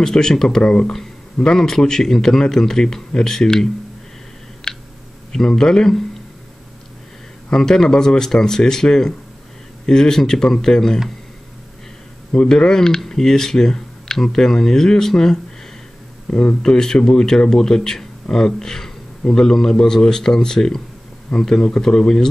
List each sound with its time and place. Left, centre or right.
0.0 s speech: centre
4.6 s a sound: centre
5.3 s speech: centre
7.5 s speech: centre
12.3 s speech: centre